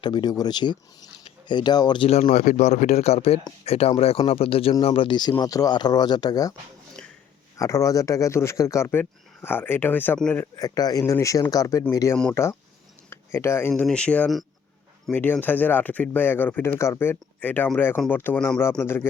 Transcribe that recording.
একটা ভিডিও করেছি। এটা অরিজিনাল 9 ফিট 12 ফিটের কার্পেট। এটা আমরা এখন আপনাদের জন্য আমরা দিছি মাত্র 18,000 টাকা। 18,000 টাকায় তুরস্কের কার্পেট। আর এটা হচ্ছে আপনার একটা Indonesian carpet, medium মোটা। এটা ইন্দোনেশিয়ান মিডিয়াম সাইজের 8 ফিট বাই 11 ফিটের কার্পেট। এটা আমরা এখন বর্তমানে আমরা আপনাদেরকে।